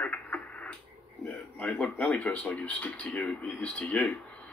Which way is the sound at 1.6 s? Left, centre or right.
Left.